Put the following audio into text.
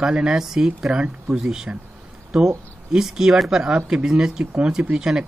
लेना है सी current position. तो इस कीवर्ड पर आपके बिजनेस की कौन सी पोजीशन है।